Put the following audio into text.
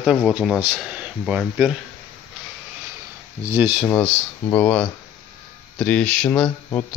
Это вот у нас бампер. Здесь у нас была трещина вот.